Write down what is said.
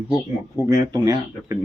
พวกหมุดพวกนี้ตรงเนี้ยจะเป็น